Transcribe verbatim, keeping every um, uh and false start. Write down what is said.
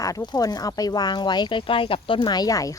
ทุกคนเอาไปวางไว้ใกล้ ๆ กับต้นไม้ใหญ่